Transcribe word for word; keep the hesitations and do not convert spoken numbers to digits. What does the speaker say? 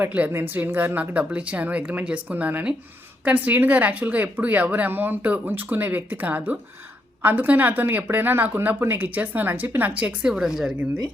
చెప్పట్లేదు నేను శ్రీను గారు నాకు డబ్బులు ఇచ్చాను, అగ్రిమెంట్ చేసుకున్నానని. కానీ శ్రీను గారు యాక్చువల్గా ఎప్పుడు ఎవరు అమౌంట్ ఉంచుకునే వ్యక్తి కాదు. అందుకని అతను ఎప్పుడైనా నాకు ఉన్నప్పుడు నీకు ఇచ్చేస్తానని చెప్పి నాకు చెక్స్ ఇవ్వడం జరిగింది.